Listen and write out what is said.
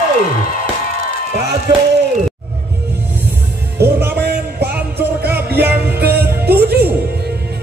Pancur. Turnamen Pancur Cup yang ke-7.